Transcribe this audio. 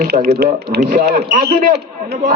सांगितलं विशाल. अजून एक.